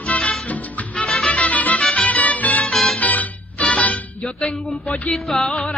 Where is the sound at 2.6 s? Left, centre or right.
Centre.